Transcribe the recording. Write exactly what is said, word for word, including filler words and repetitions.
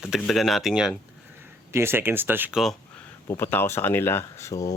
Dadagdagan natin yan. Ito yung second stash ko. Pupunta ako sa kanila. So,